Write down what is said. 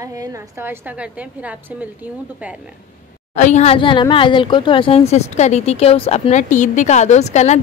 है, नाश्ता वाश्ता करते हैं, फिर आपसे मिलती हूँ दोपहर में। और यहाँ जो है ना मैं आइजल को थोड़ा सा इंसिस्ट कर रही थी कि उस अपना टीथ दिखा दो, उसका ना।